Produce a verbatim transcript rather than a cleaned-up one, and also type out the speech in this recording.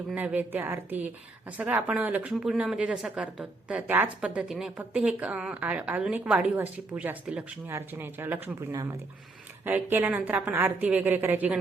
नैवेद्य, आरती सगळं आपण लक्ष्मीपूजनामध्ये जसं करतो तर त्याच पद्धतीने फक्त हे एक अजून एक वाढीव अशी पूजा असते लक्ष्मी अर्चनेच्या लक्ष्मीपूजनामध्ये. केल्यानंतर आपण आरती वगैरे करायची. गण.